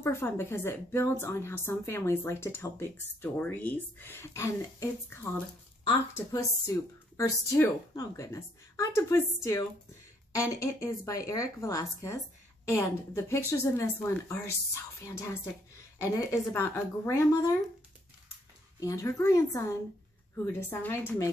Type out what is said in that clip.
Super fun because it builds on how some families like to tell big stories, and it's called Octopus Soup or Stew. Oh goodness, Octopus Stew. And it is by Eric Velasquez, and the pictures in this one are so fantastic. And it is about a grandmother and her grandson who decide to make